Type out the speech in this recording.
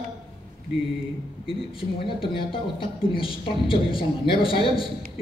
Di ini semuanya ternyata otak punya structure yang sama. Neuroscience.